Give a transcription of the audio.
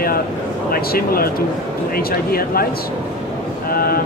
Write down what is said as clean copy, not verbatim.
They are like similar to HID headlights.